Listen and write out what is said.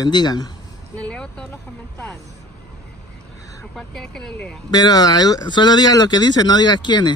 Digan. Le leo todos los comentarios. ¿A cuál quiere que le lea? Pero solo diga lo que dice, no diga quién es.